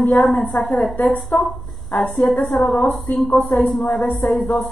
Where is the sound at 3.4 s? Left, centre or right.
Left.